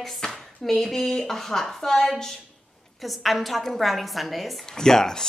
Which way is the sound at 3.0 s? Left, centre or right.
Centre.